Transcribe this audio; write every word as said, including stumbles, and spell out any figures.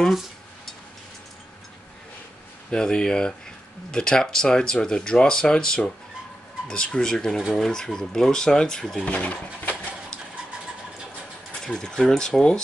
Now the uh, the tapped sides are the draw sides, so the screws are gonna go in through the blow side, through the um, through the clearance holes.